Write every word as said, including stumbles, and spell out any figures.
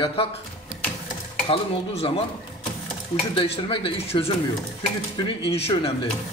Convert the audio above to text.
Yatak kalın olduğu zaman ucu değiştirmekle iş çözülmüyor. Çünkü tütünün inişi önemli.